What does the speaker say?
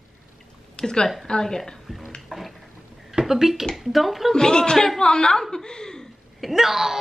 It's good. I like it. But don't put a lot. Be careful, I'm not. No!